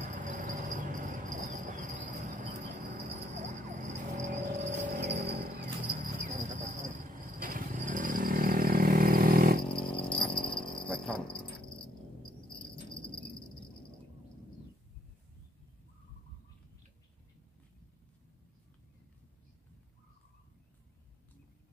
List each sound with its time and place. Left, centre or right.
0.0 s a sound: right
10.1 s dog: centre
10.9 s dog: centre